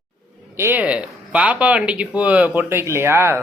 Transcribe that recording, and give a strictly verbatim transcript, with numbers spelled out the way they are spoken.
ஏ பாப்பா வண்டிக்கு பூ பொட்டு வைக்கலையா?